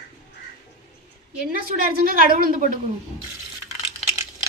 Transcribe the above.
எண்ணெய் சூடாயிருச்சுங்க, கடுகு உளுந்து போட்டுக்கிறோம்.